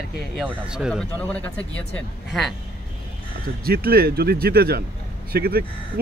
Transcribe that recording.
ইয়ে ওঠাবো। জনগণের কাছে গিয়েছেন? হ্যাঁ। আচ্ছা, জিতলে, যদি জিতে যান সেক্ষেত্রে।